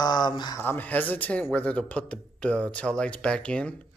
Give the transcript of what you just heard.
I'm hesitant whether to put the tail lights back in.